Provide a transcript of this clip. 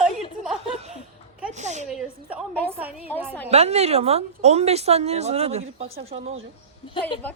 Hayır Tuna. Kaç saniye veriyorsun bize? 15 saniye ideal. 10 saniye. Ben veriyorum lan. 15 saniyeniz var hadi. WhatsApp'a girip baksam şu an ne olacak? Hayır bak.